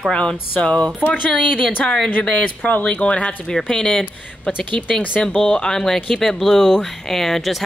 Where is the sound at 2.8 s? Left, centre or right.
Left.